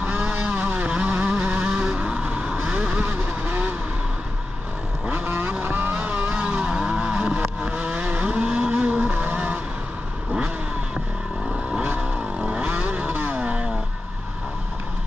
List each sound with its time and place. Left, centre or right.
0.0 s vehicle: right
5.1 s vehicle: right
6.3 s vehicle: right
12.0 s vehicle: centre